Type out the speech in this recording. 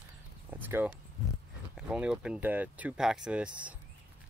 Let's go. I've only opened 2 packs of this.